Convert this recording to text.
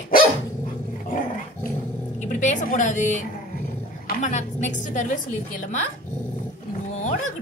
இப்படி பேசக்கூடாது. அம்மா நான் நெக்ஸ்ட் தருவே சொல்லியிருக்கேன்லம்மா. மோட.